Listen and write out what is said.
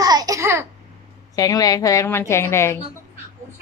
แข็งแรงแสดงว่ามันแข็งแรง